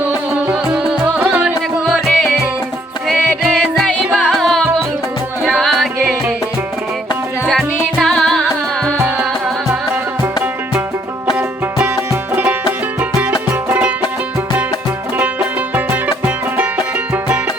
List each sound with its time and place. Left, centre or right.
0.5 s music: centre
1.9 s music: centre
7.9 s music: centre
12.3 s music: right
15.7 s music: right